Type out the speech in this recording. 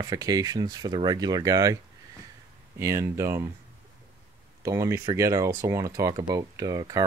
Modifications for the regular guy. And don't let me forget, I also want to talk about car.